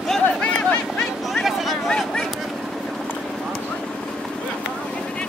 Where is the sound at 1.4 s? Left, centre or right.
Centre.